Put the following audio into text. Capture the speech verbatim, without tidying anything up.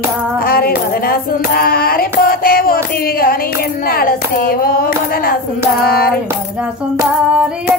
అరే మదన సుందారి పోతే పోతివి గాని ఎన్నాడొస్తీవో మదన సుందారి. మదన సుందారి.